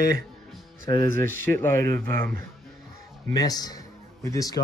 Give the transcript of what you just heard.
So there's a shitload of mess with this guy.